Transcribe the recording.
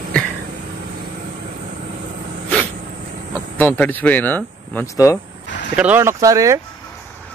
మొత్తం తడిచిపోయినా మంచుతో. ఇక్కడ చూడండి ఒకసారి.